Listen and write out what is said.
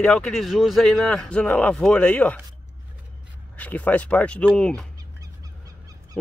Material que eles usam aí na lavoura aí, ó. Acho que faz parte de um